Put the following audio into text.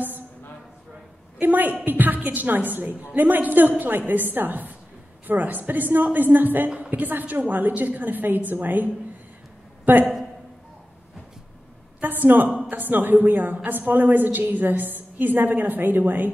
It might be packaged nicely, and it might look like there's stuff for us, but it's not, there's nothing, because after a while it just kind of fades away. But that's not who we are. As followers of Jesus, he's never going to fade away.